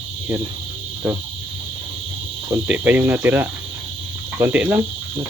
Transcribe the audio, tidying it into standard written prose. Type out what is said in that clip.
Yan. Ito. Konti pa yung natira. Konti lang.